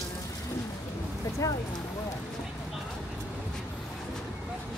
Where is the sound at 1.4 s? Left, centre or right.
Left.